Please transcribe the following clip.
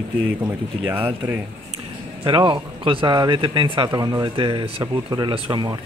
Come tutti gli altri. Però cosa avete pensato quando avete saputo della sua morte?